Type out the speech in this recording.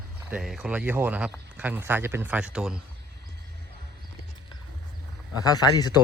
แต่คนละยี่ห้อนะครับ ข้างซ้ายจะเป็น Firestone ข้างซ้ายดีสโตน.